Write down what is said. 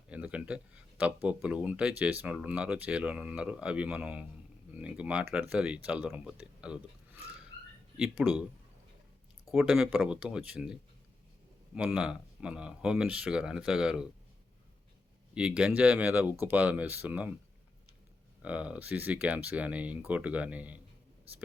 ఎందుకంటే తప్పు ఒప్పులు ఉంటాయి, చేసిన వాళ్ళు ఉన్నారు, చేయలేని వాళ్ళు ఉన్నారు. అవి మనం ఇంక మాట్లాడితే అది చాలా దూరం పోద్ది, అది వద్దు. ఇప్పుడు కూటమి ప్రభుత్వం వచ్చింది. మొన్న మన హోమ్ మినిస్టర్ గారు అనిత గారు ఈ గంజాయి మీద ఉక్కుపాదం వేస్తున్నాం, సీసీ క్యాంప్స్ కానీ ఇంకోటి కానీ.